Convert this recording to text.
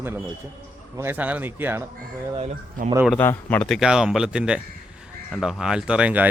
വെച്ചു. അപ്പോൾ ഗൈസ് അങ്ങനെ നിൽക്കുകയാണ്. അപ്പോൾ ഏതായാലും നമ്മുടെ ഇവിടുത്തെ മടത്തിക്കാവ് അമ്പലത്തിന്റെ കണ്ടോ ആൽത്തറയും.